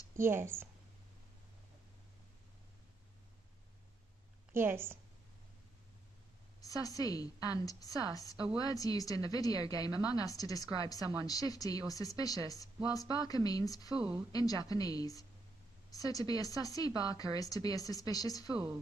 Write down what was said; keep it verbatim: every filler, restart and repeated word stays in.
Yes. Yes. Sussy and sus are words used in the video game Among Us to describe someone shifty or suspicious, whilst baka means fool in Japanese. So to be a sussy baka is to be a suspicious fool.